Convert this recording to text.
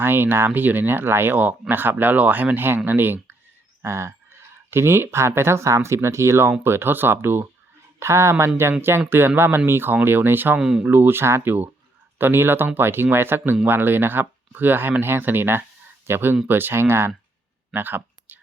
ให้น้ำที่อยู่ในนี้ไหลออกนะครับ แล้วรอให้มันแห้งนั่นเอง ทีนี้ผ่านไปสัก30 นาทีลองเปิดทดสอบดู ถ้ามันยังแจ้งเตือนว่ามันมีของเหลวในช่องรูชาร์จอยู่ ตอนนี้เราต้องปล่อยทิ้งไว้สัก1วันเลยนะครับ เพื่อให้มันแห้งสนิทนะ อย่าเพิ่งเปิดใช้งานนะครับ